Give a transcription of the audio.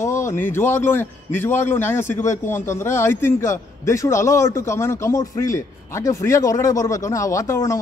ನಿಜವಾಗ್ಲೂ ನ್ಯಾಯ ಸಿಗಬೇಕು ಅಂತಂದರೆ I think they should allow to come out freely. ಹಾಗೆ ಫ್ರೀಯಾಗಿ ಹೊರಗಡೆ ಬರಬೇಕು ಅಂದರೆ ಆ ವಾತಾವರಣ.